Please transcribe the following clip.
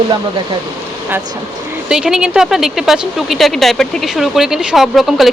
আমরা দেখাই দেবো। আচ্ছা, তো এখানে কিন্তু আপনারা দেখতে পাচ্ছেন টুকিটাকি ডাইপার থেকে শুরু করে কিন্তু সব রকম।